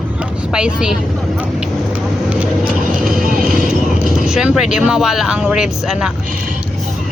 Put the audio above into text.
Spicy. Siyempre, di mawala ang ribs, ana.